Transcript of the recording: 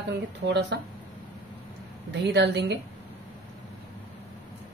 करेंगे, थोड़ा सा दही डाल देंगे।